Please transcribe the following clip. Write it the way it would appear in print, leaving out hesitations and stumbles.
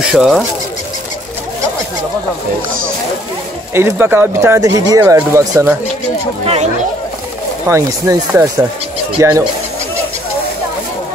Uşağı. Elif bak abi bir tane de hediye verdi bak sana. Hangisinden istersen. Yani.